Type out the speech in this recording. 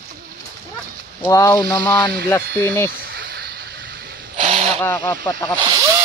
Wow naman, glass finish. Ang nakakapatakap.